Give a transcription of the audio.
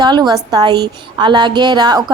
వస్తాయి. అలాగే ఒక.